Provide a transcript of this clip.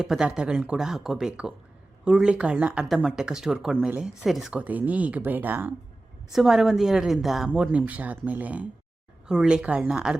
ಪದಾರ್ಥಗಳನ್ನ ಕೂಡ ಹಾಕೋಬೇಕು. ಹುರುಳಿಕಾಳನ್ನ ಅರ್ಧ ಮಟ್ಟಕ್ಕಷ್ಟು ಹುರ್ಕೊಂಡ್ಮೇಲೆ ಸೇರಿಸ್ಕೋತೀನಿ, ಈಗ ಬೇಡ. ಸುಮಾರು ಒಂದು 2ರಿಂದ 3 ನಿಮಿಷ ಆದಮೇಲೆ ಹುರುಳಿಕಾಳನ್ನ ಅರ್ಧ.